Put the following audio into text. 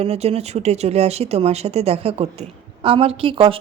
জন্য ছুটে চলে আসি তোমার সাথে দেখা করতে। আমার কি কষ্ট।